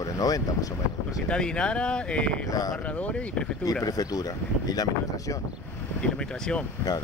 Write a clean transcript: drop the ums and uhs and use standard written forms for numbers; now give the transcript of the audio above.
Por el 90 más o menos. Porque está Dinara, los amarradores y prefectura. Y prefectura. Y la administración. Y la administración. Claro.